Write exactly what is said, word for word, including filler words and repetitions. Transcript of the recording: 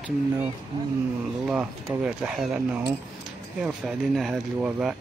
نتمنى من الله بطبيعة الحال أنه يرفع لنا هذا الوباء.